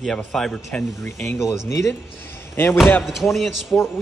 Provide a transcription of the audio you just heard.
You have a 5 or 10 degree angle as needed. And we have the 20-inch sport